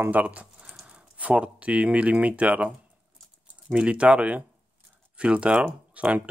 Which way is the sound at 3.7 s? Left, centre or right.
Centre.